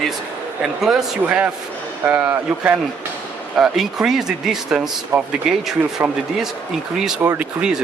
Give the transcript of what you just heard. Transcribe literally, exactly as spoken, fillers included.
Disc. And plus you have, uh, you can uh, increase the distance of the gauge wheel from the disc, increase or decrease.